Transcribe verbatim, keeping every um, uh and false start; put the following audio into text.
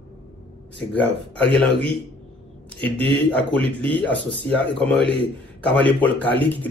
C'est grave. Ariel Henry, aidé, acolyte li, associé, et comment les cavalier Paul Kali qui.